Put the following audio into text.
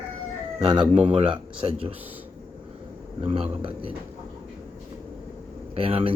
Na nagmumula sa Diyos ng mga kapatid. Kaya nga.